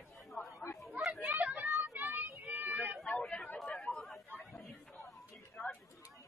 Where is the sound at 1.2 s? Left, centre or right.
Right.